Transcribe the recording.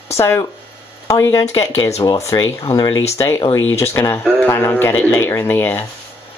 So, are you going to get Gears of War 3 on the release date, or are you just going to plan on get it later in the year?